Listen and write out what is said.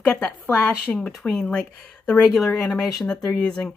Got that flashing between like the regular animation that they're using.